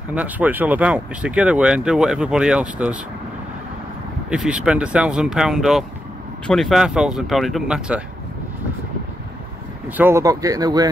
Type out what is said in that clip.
And that's what it's all about, is to get away and do what everybody else does. If you spend £1,000 or £25,000, it doesn't matter. It's all about getting away.